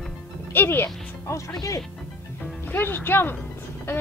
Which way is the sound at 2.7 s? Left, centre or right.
Left.